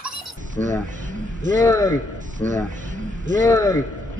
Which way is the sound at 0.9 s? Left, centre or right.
Right.